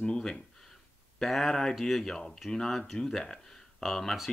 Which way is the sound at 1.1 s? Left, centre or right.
Centre.